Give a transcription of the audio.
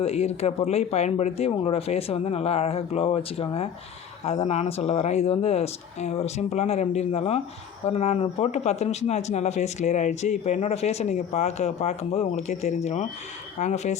இருக்கிற பொருளை பயன்படுத்தி உங்களோட ஃபேஸை வந்து நல்லா அழகாக க்ளோவாக வச்சுக்கோங்க. அதுதான் நானும் சொல்ல வரேன். இது வந்து ஒரு சிம்பிளான ரெமடி இருந்தாலும் ஒரு நான் போட்டு 10 நிமிஷம் தான் ஆச்சு, நல்லா ஃபேஸ் கிளியர் ஆகிடுச்சு. இப்போ என்னோடய ஃபேஸை நீங்கள் பார்க்கும்போது உங்களுக்கே தெரிஞ்சிடும். வாங்க ஃபேஸ்.